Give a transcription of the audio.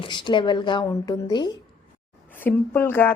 Next లెవెల్గా ఉంటుంది. సింపుల్గా.